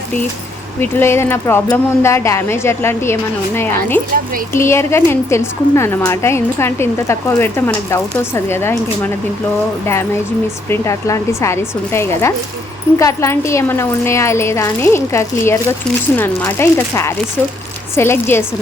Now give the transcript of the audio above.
వీటిలో ఏదైనా ప్రాబ్లం ఉందా, డ్యామేజ్ అట్లాంటివి ఏమైనా ఉన్నాయా అని క్లియర్గా నేను తెలుసుకుంటున్నాను అనమాట. ఎందుకంటే ఇంత తక్కువ పెడితే మనకు డౌట్ వస్తుంది కదా, ఇంకేమైనా దీంట్లో డ్యామేజ్, మిస్ప్రింట్ అట్లాంటి శారీస్ ఉంటాయి కదా, ఇంకా అట్లాంటివి ఏమైనా ఉన్నాయా లేదా అని ఇంకా క్లియర్గా చూస్తున్నాను అనమాట. ఇంకా శారీస్ సెలెక్ట్ చేస్తున్నాను.